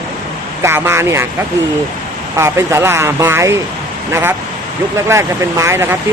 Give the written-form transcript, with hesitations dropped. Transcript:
กล่าวมาเนี่ยก็คือ เป็นศาลาไม้นะครับ ยุคแรก ๆ จะเป็นไม้นะครับที่